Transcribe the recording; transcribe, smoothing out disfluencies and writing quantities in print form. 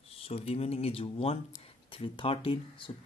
So remaining is 1, 3, 13. So